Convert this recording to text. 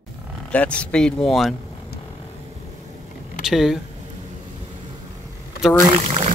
That's speed 1, 2, 3.